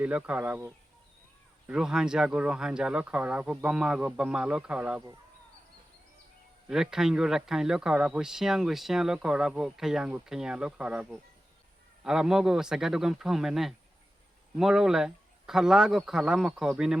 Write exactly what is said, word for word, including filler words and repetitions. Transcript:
လို့ခေါ်ရဖို့ရိုဟင်ဂျာကိုရိုဟင်ဂျာလို့ခေါ်ရဖို့ဗမာကိုဗမာလို့ခေါ်ရဖို့ရခိုင်ကိုရခိုင်လို့ခေါ်ရဖို့ရှမ်းကိုရှမ်းလို့ခေါ်ရဖို့ခရံကိုခရံလို့ခေါ်ရဖို့အဲ့မောကိုစကားတကွန်ဖုံမနဲ့မောရောလေခလာကိုခလာမခေါ်ဘင်း။